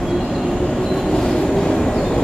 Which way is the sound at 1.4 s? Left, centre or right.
Centre.